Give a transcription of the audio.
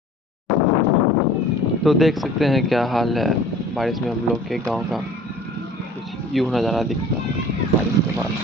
तो देख सकते हैं क्या हाल है बारिश में हम लोग के गांव का, कुछ यूं नज़ारा दिखता है बारिश के बाद।